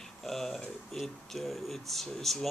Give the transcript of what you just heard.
It's.